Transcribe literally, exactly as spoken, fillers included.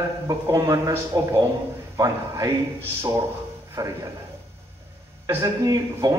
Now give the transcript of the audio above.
Bekommernis op hom, want hy sorg vir julle. Is dit nie wonderlik?